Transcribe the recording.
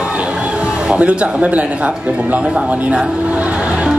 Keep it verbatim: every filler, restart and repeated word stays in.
ไม่รู้จักก็ไม่เป็นไรนะครับ เดี๋ยวผมร้องให้ฟังวันนี้นะ